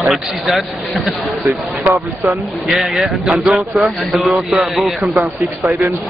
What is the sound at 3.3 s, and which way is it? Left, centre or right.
Speech, right.